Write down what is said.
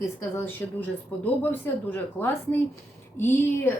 Сказали, що дуже сподобався, дуже класний. І